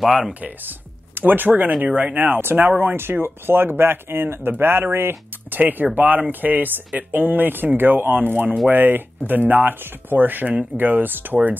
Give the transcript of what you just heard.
Bottom case, which we're gonna do right now. So now we're going to plug back in the battery, take your bottom case. It only can go on one way. The notched portion goes towards